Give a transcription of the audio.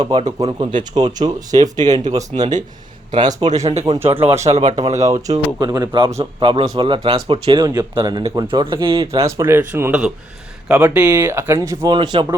పాటు కొనుక్కొని తెచ్చుకోవచ్చు. సేఫ్టీగా ఇంటికి వస్తుందండి. ట్రాన్స్పోర్టేషన్ అంటే కొన్ని చోట్ల వర్షాలు పట్టడం వల్ల కావచ్చు, కొన్ని కొన్ని ప్రాబ్లమ్స్ వల్ల ట్రాన్స్పోర్ట్ చేయలేమని చెప్తున్నారండి. కొన్ని చోట్లకి ట్రాన్స్పోర్టేషన్ ఉండదు కాబట్టి అక్కడి నుంచి ఫోన్లు వచ్చినప్పుడు.